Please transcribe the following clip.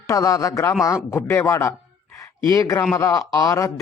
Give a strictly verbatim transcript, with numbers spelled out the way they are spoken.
ಪುಟ್ಟದಾದ ಗ್ರಾಮ ಗುಬ್ಬೇವಾಡ. ಈ ಗ್ರಾಮದ ಆರಾಧ್ಯ.